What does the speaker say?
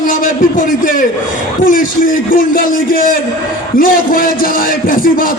সংগ্রামের বিপরীতে পুলিশ লীগ, গুন্ডা লীগের লোক হয়ে যারা এই ফ্যাসিবাদ।